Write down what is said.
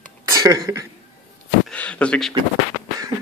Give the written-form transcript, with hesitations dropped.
Dat ass wierklech gutt.